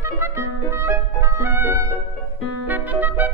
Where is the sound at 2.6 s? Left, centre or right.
Right.